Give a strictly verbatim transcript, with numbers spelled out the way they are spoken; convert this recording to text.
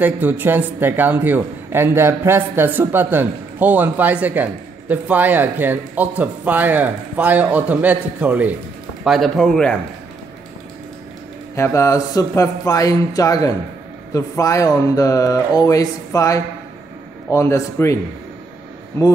To change the gun tube and uh, press the shoot button. Hold on five seconds. The fire can auto fire fire automatically by the program. Have a super flying dragon to fly on the always fly on the screen. Move.